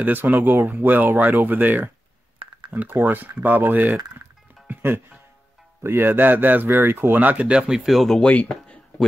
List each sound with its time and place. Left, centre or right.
0.0 s speech: right; by 8.2 s centre
8.2 s speech: centre